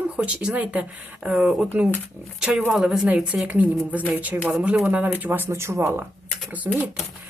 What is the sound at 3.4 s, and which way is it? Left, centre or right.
A woman's voice, right.